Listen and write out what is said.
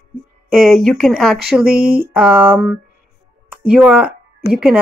You can actually